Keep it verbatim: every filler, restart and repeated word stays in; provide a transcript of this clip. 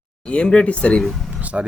ఏం రేట్ ఇస్తారు ఇవి? సార్?